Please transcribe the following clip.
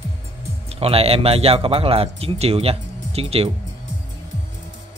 Con này em giao các bác là 9 triệu nha, 9 triệu.